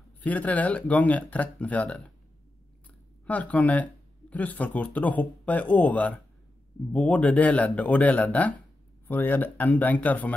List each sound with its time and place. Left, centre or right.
0.2 s speech: centre
3.3 s speech: centre